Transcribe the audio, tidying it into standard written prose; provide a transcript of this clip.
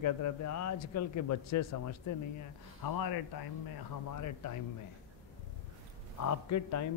कहते रहते हैं आजकल के बच्चे समझते नहीं हैं, हमारे टाइम में, हमारे टाइम में। आपके टाइम।